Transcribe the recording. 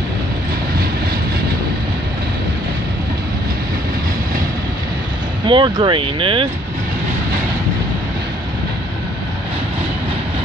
More grain, eh?